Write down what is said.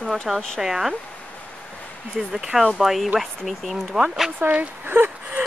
Hotel Cheyenne. This is the cowboy westerny themed one. Oh, sorry.